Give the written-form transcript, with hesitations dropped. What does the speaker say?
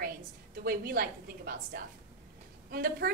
Brains, the way we like to think about stuff. And the